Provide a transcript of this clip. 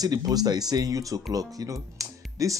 See the poster is saying Youth O'Clock. You know, this.